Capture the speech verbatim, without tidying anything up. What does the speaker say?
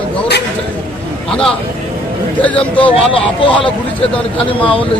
గౌరవించాలి అన్న ఉత్తేజంతో వాళ్ళు అపోహల గురి చేద్దాన్ని. కానీ మా వాళ్ళు.